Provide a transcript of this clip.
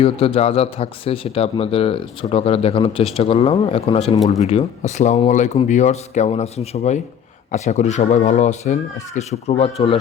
ভিডিওতে যা যা থাকছে সেটা আপনাদের ছোট আকারে দেখানোর চেষ্টা করলাম। এখন আসেন মূল ভিডিও। আসসালামু আলাইকুম ভিউয়ার্স, কেমন আছেন সবাই? আশা করি সবাই ভালো আছেন। আজকে শুক্রবার চলে।